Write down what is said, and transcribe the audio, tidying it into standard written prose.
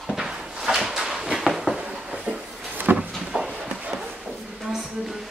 Нас ведуть.